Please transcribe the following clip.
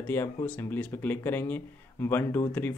है आपको, सिंपली इस पर क्लिक करेंगे, 1 2 3।